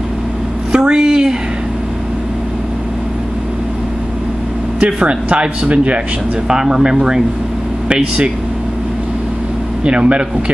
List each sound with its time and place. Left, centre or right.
0.7 s a sound: right
4.7 s speech: right
6.5 s speech: centre
9.8 s speech: right